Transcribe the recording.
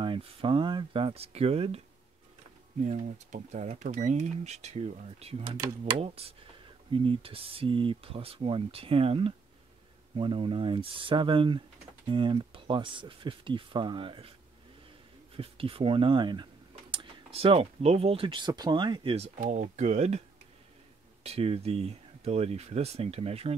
95, that's good. Now let's bump that up a range to our 200 volts. We need to see plus 110, 109.7, and plus 55, 54.9. So low voltage supply is all good to the ability for this thing to measure.